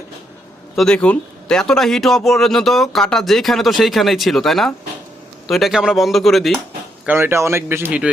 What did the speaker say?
তো দেখুন, তো এতটা হিট হওয়া পর্যন্ত কাটা যেখানে তো সেইখানেই ছিল, তাই না? তো এটাকে আমরা বন্ধ করে দিই, কারণ এটা অনেক বেশি হিট হয়ে।